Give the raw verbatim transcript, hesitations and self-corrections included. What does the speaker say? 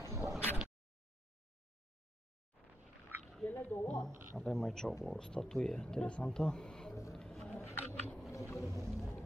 Avem aici o statuie interesantă.